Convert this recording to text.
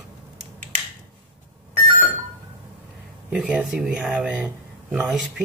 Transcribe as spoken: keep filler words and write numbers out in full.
You can see we have a nice piece.